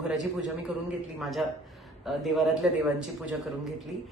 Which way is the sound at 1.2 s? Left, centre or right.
Centre.